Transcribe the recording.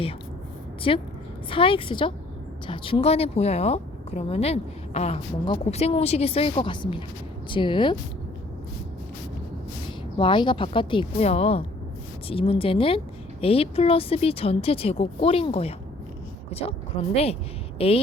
즉 4x죠? 자, 중간에 보여요. 그러면은 뭔가 곱셈 공식이 쓰일 것 같습니다. 즉 y가 바깥에 있고요. 이 문제는 a 플러스 b 전체 제곱 꼴인 거예요. 그죠? 그런데 a